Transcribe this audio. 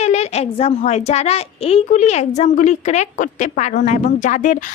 এর এক্সাম হয়। যারা এইগুলি এক্সামগুলি ক্র্যাক করতে পারো না এবং যাদের